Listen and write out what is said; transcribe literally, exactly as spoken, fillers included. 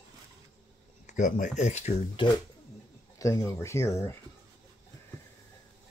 Got my extra thing over here.